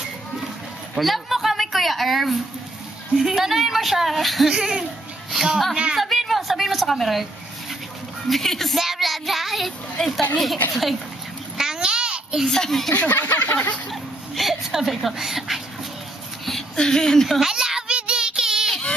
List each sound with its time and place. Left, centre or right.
0.9 s a sound: centre
3.2 s speech: centre
4.5 s speech: centre
8.3 s speech: centre
11.5 s babbling: centre
12.4 s speech: centre
12.9 s speech: left
13.5 s a sound: left
14.3 s speech: centre
16.4 s speech: centre
17.4 s a sound: centre
17.8 s child singing: right